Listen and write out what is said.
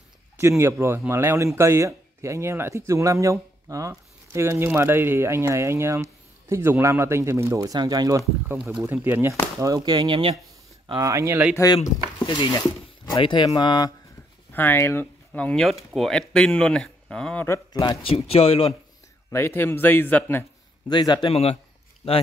Chuyên nghiệp rồi mà leo lên cây á thì anh em lại thích dùng lam nhông. Đó. Thế nhưng mà đây thì anh này anh thích dùng lam Latin thì mình đổi sang cho anh luôn, không phải bù thêm tiền nhé. Rồi ok anh em nhé. Anh ấy lấy thêm cái gì nhỉ? Lấy thêm hai long nhớt của Estin luôn này. Đó, rất là chịu chơi luôn. Lấy thêm dây giật này, dây giật đây mọi người. Đây.